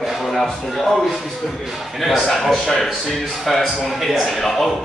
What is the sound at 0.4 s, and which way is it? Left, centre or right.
Speech, centre.